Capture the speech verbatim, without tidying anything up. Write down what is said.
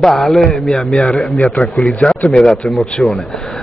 Mi ha, mi ha, mi ha tranquillizzato, mi ha dato emozione.